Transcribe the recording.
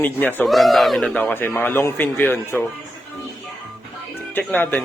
Need niya, sobrang dami na daw kasi mga long fin ko yun. So, check natin.